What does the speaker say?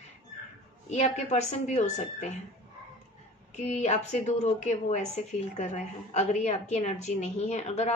ये आपके पर्सन भी हो सकते हैं कि आपसे दूर होके वो ऐसे फील कर रहे हैं, अगर ये आपकी एनर्जी नहीं है। अगर।